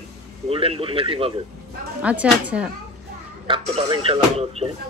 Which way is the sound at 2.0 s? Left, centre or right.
Centre.